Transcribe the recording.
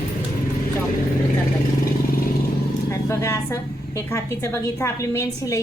Chocolate चाललं. आणि बघा असं हे खाकीचं बघ, इथं आपली मेन शिलाई.